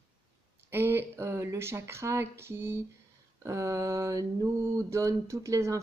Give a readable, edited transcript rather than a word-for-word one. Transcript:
Est le chakra qui nous donne toutes les